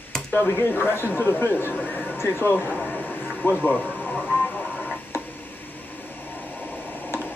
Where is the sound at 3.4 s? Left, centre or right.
Left.